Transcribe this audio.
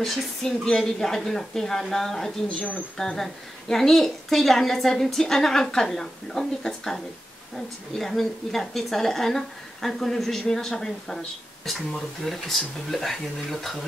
ماشي السن ديالي اللي غادي نعطيها لا غادي نجيو نضطر، يعني حتى الا عملتها بنتي أنا غنقابلها، الام اللي كتقابل، فهمتي؟ الا عطيتها لها أنا غنكونوا بجوج بينا شابرين الفرج. المرض ديالها كيسبب لها أحيانا الا دخل.